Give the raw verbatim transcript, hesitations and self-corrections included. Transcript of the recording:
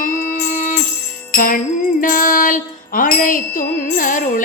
கண்ணால் அழைத்துன்னருளை.